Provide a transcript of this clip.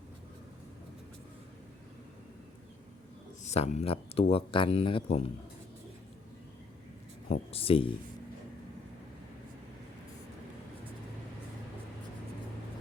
สำหรับตัวกันนะครับผม 64